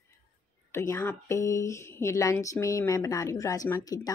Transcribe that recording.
तो यहाँ पे ये लंच में मैं बना रही हूँ राजमा की दाल।